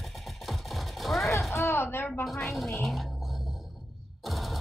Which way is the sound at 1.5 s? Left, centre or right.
Left.